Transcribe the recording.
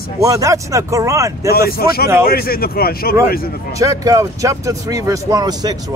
Well, that's in the Quran. There's a footnote. Show me where is it in the Quran. Show me where is it in the Quran. Check out chapter 3, verse 106.